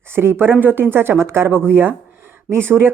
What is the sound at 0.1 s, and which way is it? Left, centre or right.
A woman's voice, right.